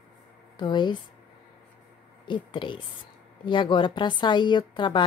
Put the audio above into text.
2 e 3. E agora, pra sair, eu trabalho.